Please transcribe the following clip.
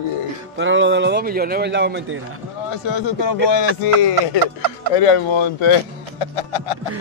Pero lo de los 2 millones, ¿es verdad o mentira? No, eso te lo puede decir Eri Almonte.